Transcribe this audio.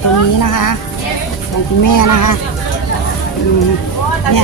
ตรงนี้นะคะ ของคุณแม่นะคะ